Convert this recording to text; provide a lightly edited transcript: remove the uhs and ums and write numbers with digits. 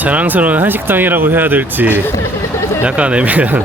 자랑스러운 한식당이라고 해야 될지 약간 애매한.